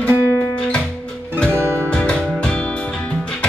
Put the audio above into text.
(no speech)